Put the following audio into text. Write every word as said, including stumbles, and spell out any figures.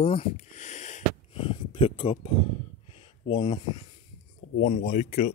Pick up one, one like it.